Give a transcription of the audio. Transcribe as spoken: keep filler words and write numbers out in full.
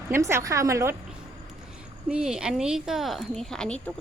น้ำสาวข้าวมารด นี่อันนี้ก็นี่ค่ะ อันนี้ตุ๊ก